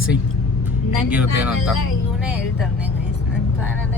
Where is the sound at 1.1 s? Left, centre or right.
Centre.